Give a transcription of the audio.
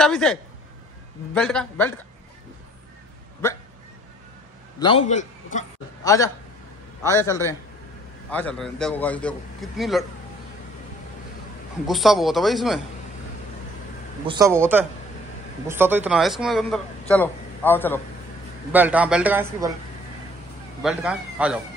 अभी से बेल्ट का, बेल्ट का लाऊं बेल्ट, आजा आजा, चल रहे हैं, आ चल रहे हैं। देखो गाइस देखो कितनी गुस्सा बहुत है भाई इसमें, गुस्सा बहुत है, गुस्सा तो इतना है इसमें अंदर। चलो आओ चलो, बेल्ट, हाँ बेल्ट कहाँ है इसकी, बेल्ट, बेल्ट कहाँ है, आ जाओ।